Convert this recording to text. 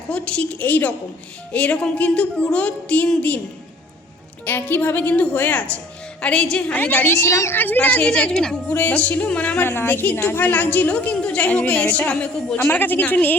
ঠিক এই রকম কিন্তু পুরো 3 দিন একইভাবে কিন্তু হয়ে আছে। আর এই যে আমি দাঁড়িয়েছিলাম, পাশে এই যে একটা কুকুর এসেছিলো, মানে আমার দেখে একটু ভয় লাগছিল, কিন্তু যাই হোক এসেছিল। আমি ওকে বলছিলাম আমার কাছে কিছু নেই।